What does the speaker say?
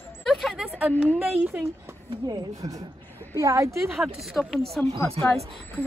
Look at this amazing view. But yeah, I did have to stop on some parts, guys, because